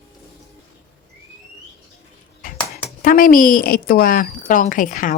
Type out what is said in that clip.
ถ้าไม่มีไอตัวกรองไข่ขาว